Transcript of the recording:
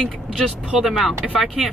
Just pull them out. If I can't